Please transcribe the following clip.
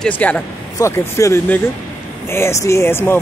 Just gotta fucking feel it, nigga. Nasty ass motherfucker.